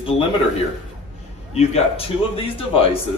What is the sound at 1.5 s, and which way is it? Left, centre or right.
Speech, centre.